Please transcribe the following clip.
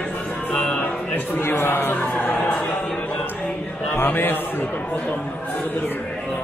お次は豆スープ。